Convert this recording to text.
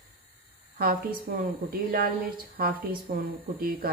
Half tea spoon कुटी हुई लाल मिर्च, half teaspoon कुटी हुई।